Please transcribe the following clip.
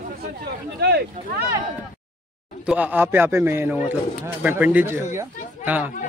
तो आप यहाँ पे मेन हो, मतलब पंडित जी। हाँ।